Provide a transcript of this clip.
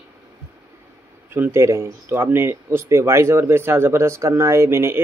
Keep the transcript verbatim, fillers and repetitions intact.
सुनते रहें। तो आपने उस पर वॉइस ओवर भी अच्छा ज़बरदस्त करना है। मैंने।